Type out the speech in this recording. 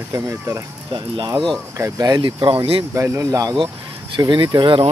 Mettere, cioè, il lago, ok, belli proni, bello il lago, se venite a Verona.